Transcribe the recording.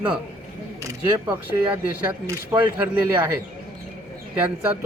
जे पक्ष या देशात निष्फळ ठरलेले आहेत त्यांचा तो.